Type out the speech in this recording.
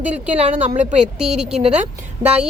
വാതിൽക്കലാണ് നമ്മളിപ്പോൾ എത്തിയിരിക്കുന്നത്. ദാ ഈ